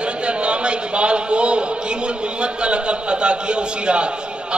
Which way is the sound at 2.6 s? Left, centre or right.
Right.